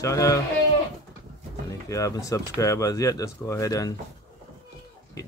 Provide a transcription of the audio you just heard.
Channel. And if you haven't subscribed as yet, just go ahead and hit